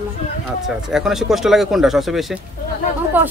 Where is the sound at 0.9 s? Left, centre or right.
Centre.